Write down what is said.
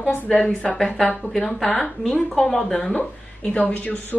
Considero isso apertado porque não tá me incomodando. Então vestiu super.